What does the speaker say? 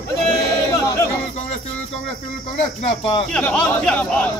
তৃণমূল কংগ্রেস, তৃণমূল কংগ্রেস, তৃণমূল কংগ্রেস জিন্দাবাদ।